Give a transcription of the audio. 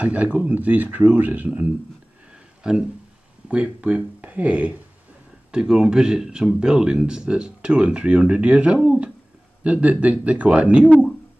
I go on these cruises and we pay to go and visit some buildings that's 200 and 300 years old. They're quite new.